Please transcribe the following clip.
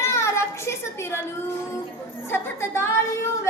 ರಕ್ಷಿಸುತ್ತಿರಲು ಸತತ ದಾಳಿಯು.